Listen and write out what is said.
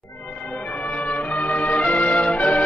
(no speech)